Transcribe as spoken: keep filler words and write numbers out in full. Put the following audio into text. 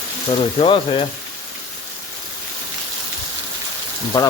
શરૂ થયો છે. બડા.